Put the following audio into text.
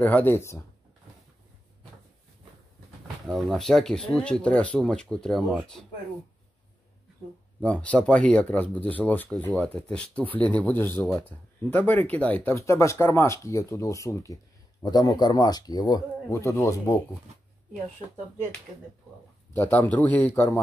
Пригодиться. Але на всякий случай треба сумочку тримати. Ложку беру. Ну, сапоги якраз будеш ложкою зувати. Ти ж туфлі не будеш зувати. Ну та бери, кидай. Та в тебе ж кармашки є тут у сумки. Отам у кармашки є, во, от тут во збоку. Я ще таблетки не пила. Та там другий карман.